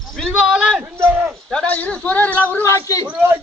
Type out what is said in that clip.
வில்வாளன் இரு சுரர்களை உருவாக்கி.